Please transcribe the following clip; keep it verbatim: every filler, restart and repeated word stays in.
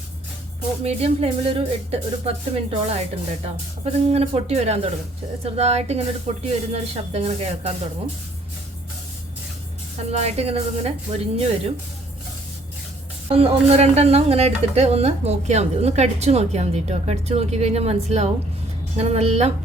അപ്പോൾ മീഡിയം ഫ്ലെയിമിലൊരു എട്ട് ഒരു പത്ത് മിനിറ്റോളം ആയിട്ടുണ്ട് കേട്ടോ. അപ്പോൾ ഇതിങ്ങനെ പൊട്ടി വരാൻ തുടങ്ങും. ചെറുതായിട്ട് ഇങ്ങനെ ഒരു പൊട്ടി വരുന്ന ഒരു ശബ്ദം ഇങ്ങനെ കേൾക്കാൻ തുടങ്ങും. നല്ലതായിട്ട് ഇങ്ങനെ ഇതിങ്ങനെ മൊരിഞ്ഞു വരും. ഒന്ന് ഒന്ന് രണ്ടെണ്ണം ഇങ്ങനെ എടുത്തിട്ട് ഒന്ന് നോക്കിയാൽ മതി, ഒന്ന് കടിച്ചു നോക്കിയാൽ മതി കേട്ടോ. കടിച്ചു നോക്കി കഴിഞ്ഞാൽ മനസ്സിലാവും ഇങ്ങനെ നല്ല.